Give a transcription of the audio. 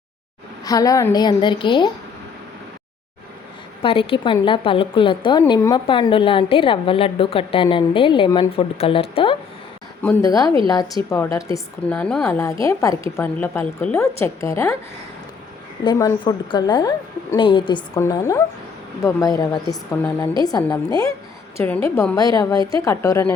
Hello అండి అందరికీ. పరికి పండ్ల పలుకులతో నిమ్మ పండు లాంటి రవ్వ లడ్డు కట్టానండి లెమన్ ఫుడ్ కలర్తో. ముందుగా విలాచి పౌడర్ తీసుకున్నాను. అలాగే పరికి పండ్ల పలుకులు, చక్కెర, lemon food colour, నెయ్యి తీసుకున్నాను. బొంబాయి రవ్వ తీసుకున్నానండి సన్నంది. చూడండి, బొంబాయి రవ్వ అయితే కటోర.